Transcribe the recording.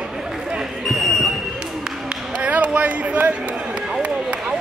Hey, that away, Ife.